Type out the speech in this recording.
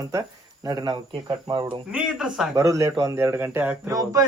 ಅಂತ ನಡ್ರಿ, ನಾವು ಕೇಕ್ ಕಟ್ ಮಾಡ್ಬಿಡು. ನೀ ಇದ್ರ ಸಾಕು. ಬರೋದ್ ಲೇಟ್, ಒಂದ್ 2 ಗಂಟೆ ಆಗ್ತಿರ್ಬೋದು.